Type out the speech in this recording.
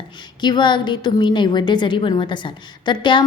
किंवा अगदी तुम्ही नैवेद्य जरी बनवत असाल तर त्या.